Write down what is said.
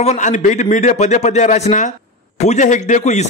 1 అని బయట మీడియా పదే పదే రాసిన పూజా హెగ్డేకు ఈ